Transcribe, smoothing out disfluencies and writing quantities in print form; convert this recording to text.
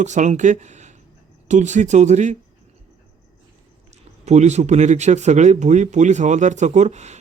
साळुंके, तुलसी Chaudhari, police उपनिरीक्षक सगळे भोई, police हवालदार चकोर.